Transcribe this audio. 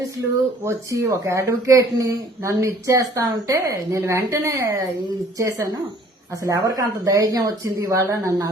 పోలీసులు వచ్చి ఒక అడ్వకేట్ ని నన్ను ఇచ్చేస్తా ఉంటే నేను వెంటనే ఇచ్చేసాను. అసలు ఎవరికి అంత ధైర్యం వచ్చింది ఇవాళ నన్ను?